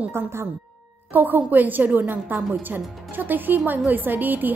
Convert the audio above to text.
Căng thẳng. Cậu không quên trêu đùa nàng ta một trận, cho tới khi mọi người rời đi thì.